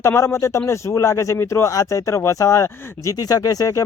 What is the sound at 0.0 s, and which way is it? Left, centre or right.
Speech, left.